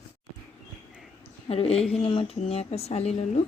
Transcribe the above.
আৰু এইখিনি মই ধুনীয়াকৈ চালি ল'লোঁ।